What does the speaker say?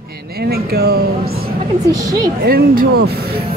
And in it goes. I can see sheep. Into a